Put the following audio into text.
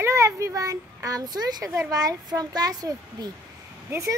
Hello everyone, I am Suyash Agarwal from class 5B. This is